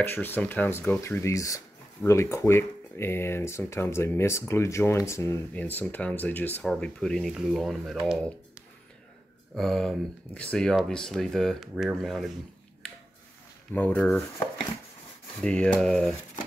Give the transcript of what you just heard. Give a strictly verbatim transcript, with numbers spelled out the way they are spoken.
Manufacturers sometimes go through these really quick, and sometimes they miss glue joints, and, and sometimes they just hardly put any glue on them at all. Um, you can see obviously the rear mounted motor, the uh,